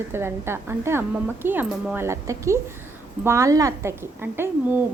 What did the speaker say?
అవుతుందంట. అంటే అమ్మమ్మకి, అమ్మమ్మ వాళ్ళ అత్తకి, వాళ్ళ అత్తకి, అంటే.